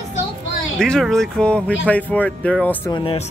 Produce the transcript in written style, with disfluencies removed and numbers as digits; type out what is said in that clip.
So fun. These are really cool. We paid for it. They're all still in there.